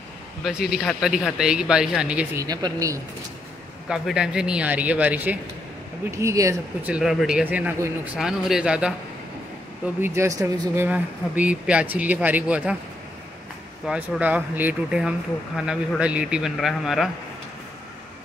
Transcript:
बस ये दिखाता दिखाता है कि बारिश आने के सीन है, पर नहीं, काफ़ी टाइम से नहीं आ रही है बारिशें। अभी ठीक है, सब कुछ चल रहा है बढ़िया से, ना कोई नुकसान हो रहे ज़्यादा। तो अभी जस्ट अभी सुबह मैं अभी प्याज छील के फारिग हुआ था, तो आज थोड़ा लेट उठे हम, तो खाना भी थोड़ा लेट ही बन रहा है हमारा।